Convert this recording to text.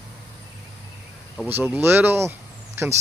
I was a little concerned.